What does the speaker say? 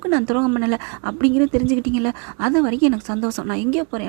நான் துரோகம் பண்ணலை அப்படிங்கிறத தெரிஞ்சுக்கிட்டீங்கல்ல, அது வரைக்கும் எனக்கு சந்தோஷம். நான் எங்கேயோ போகிறேன்.